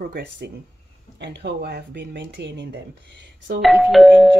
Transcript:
Progressing and how I have been maintaining them. So if you enjoy